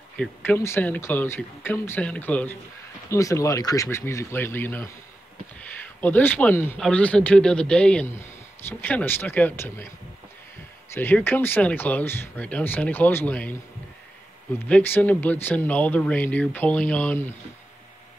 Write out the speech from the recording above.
Here comes Santa Claus, here comes Santa Claus. I listen to a lot of Christmas music lately, you know. Well, this one, I was listening to it the other day, and something kind of stuck out to me. It said, here comes Santa Claus, right down Santa Claus Lane, with Vixen and Blitzen and all the reindeer pulling on.